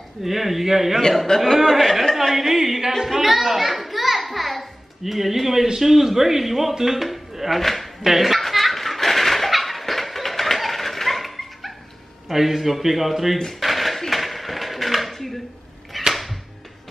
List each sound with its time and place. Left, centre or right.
0.2 s a man's voice: centre
1.4 s speech: centre
2.3 s a man's voice: centre
7.1 s dishes: centre
8.0 s a man's voice: centre
8.4 s a sound: centre
12.3 s a man's voice: centre
13.6 s a sound: centre
16.1 s music: centre